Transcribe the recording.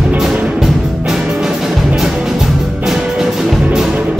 (no speech)